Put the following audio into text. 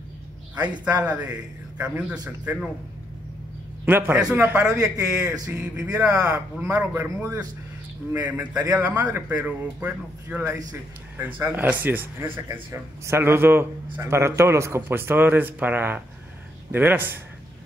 Ahí está la de El Camión de Centeno. Una parodia. Es una parodia que si viviera Bulmaro Bermúdez me mentaría la madre, pero bueno, yo la hice pensando Así es. En esa canción. Saludo para todos los compositores, para, de veras.